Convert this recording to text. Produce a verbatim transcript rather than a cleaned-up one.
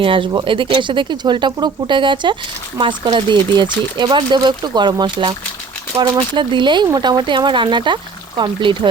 আসবো। এদিকে এসে দেখি ঝোলটা পুরো ফুটে গেছে, মাছ করা দিয়ে দিয়েছি। এবার দেবো একটু গরম মশলা। গরম মশলা দিলেই মোটামুটি আমার রান্নাটা কমপ্লিট হয়ে।